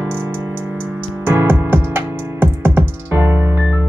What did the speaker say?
(no speech)